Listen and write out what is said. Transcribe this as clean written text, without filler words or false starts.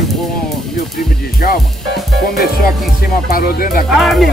Com meu primo Djalma, começou aqui em cima, parou dentro da casa. Ah, meu.